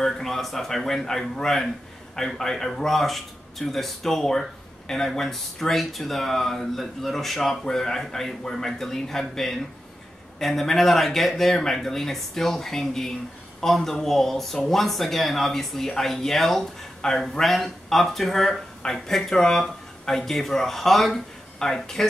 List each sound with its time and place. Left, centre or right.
0.0 s speech: centre